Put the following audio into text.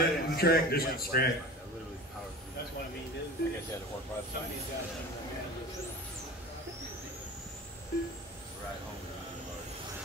The track just got scratched. I literally powered through. That's what I mean. I guess you had to work last night. Some of these guys Right home.